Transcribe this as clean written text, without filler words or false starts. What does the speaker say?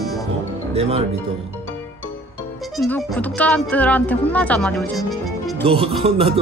어? 내 말을 믿어. 너 구독자들한테 혼나잖아 요즘. 너가 혼나도.